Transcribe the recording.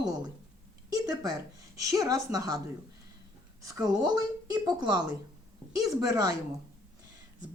І тепер ще раз нагадую. Скололи і поклали. І збираємо.